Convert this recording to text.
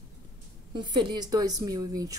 Um feliz 2024.